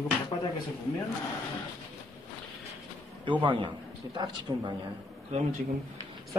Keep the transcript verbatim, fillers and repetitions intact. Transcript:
그리고 발바닥에서 보면 요 방향, 딱 짚은 방향. 그러면 지금.